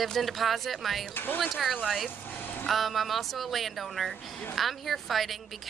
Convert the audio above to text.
Lived in Deposit my whole entire life. I'm also a landowner. I'm here fighting because